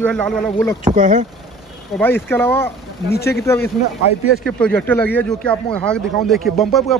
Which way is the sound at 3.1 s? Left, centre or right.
Left.